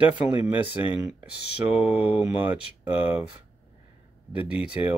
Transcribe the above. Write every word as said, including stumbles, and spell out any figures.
Definitely missing so much of the detail.